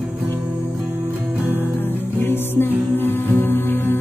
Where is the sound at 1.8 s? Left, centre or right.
Left.